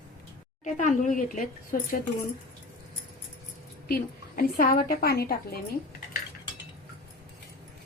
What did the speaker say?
त्या तांदूळ घेतलेत स्वच्छ धुवून 3 आणि 6 वाट्या पाणी टाकले मी.